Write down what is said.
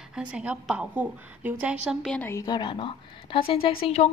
很想要保护留在身边的一个人哦。他现在心中。